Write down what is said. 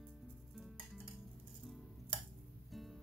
(no speech)